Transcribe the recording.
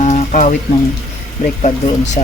Kawit ng brake pad doon sa